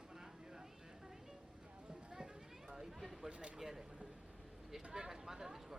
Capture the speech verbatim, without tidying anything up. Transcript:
ಐದು ಕೆಜಿ ಬಣ್ಣ ಹಂಗೆ ಇದೆ, ಎಷ್ಟು ಬೇಕು ಅಷ್ಟು ಮಾತ್ರ ಬಿಚ್ಕೊಂಡು.